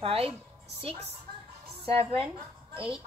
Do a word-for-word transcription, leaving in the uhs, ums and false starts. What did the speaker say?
Five, six, seven, eight.